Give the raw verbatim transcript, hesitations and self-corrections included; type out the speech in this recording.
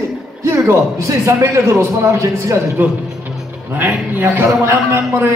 Here we go. Hüseyin sen bekle dur. Osman abi kendisi gelecek dur. Lan yakarım lan ben burayı.